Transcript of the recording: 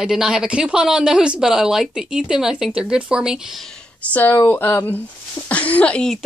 I did not have a coupon on those, but I like to eat them. I think they're good for me. So I eat